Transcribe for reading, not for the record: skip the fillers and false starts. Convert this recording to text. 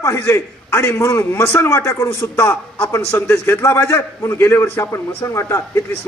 पाहिजे आणि म्हणून मसनवाट्याकडून सुद्धा आपण संदेश घेतला पाहिजे. म्हणून गेल्या वर्षी आपण मसनवाटा इथली.